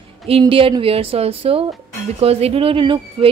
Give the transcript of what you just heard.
Indian wears also, because it will look very